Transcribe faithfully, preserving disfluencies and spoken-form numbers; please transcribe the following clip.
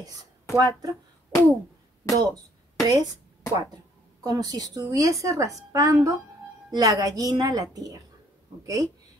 Cuatro, uno, dos, tres, cuatro. Como si estuviese raspando la gallina la tierra, ¿ok?